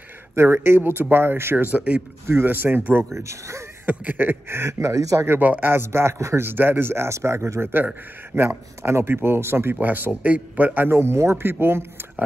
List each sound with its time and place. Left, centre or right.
0.4 s speech: right
0.7 s a man's voice: right
3.1 s speech: right
3.9 s speech: right
5.2 s a man's voice: right
6.4 s speech: right
7.6 s a man's voice: right